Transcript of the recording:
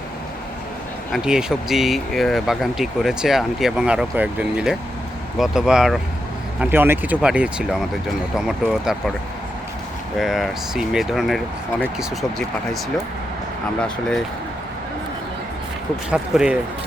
Aunty এই সবজি বাগানটি করেছে, আন্টি এবং আরও কয়েকজন মিলে। গতবার আন্টি অনেক কিছু পাঠিয়েছিল আমাদের জন্য, টমেটো, তারপর সিম, এই ধরনের অনেক কিছু সবজি পাঠাইছিল। আমরা আসলে খুব স্বাদ করে।